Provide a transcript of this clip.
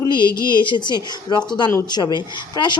এগিয়ে এসেছে রক্তদান উৎসবে। প্রায়।